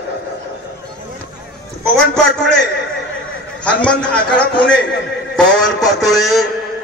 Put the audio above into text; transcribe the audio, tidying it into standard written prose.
Pawan Patole, Hanuman Akhada, Pune. Pawan Patole.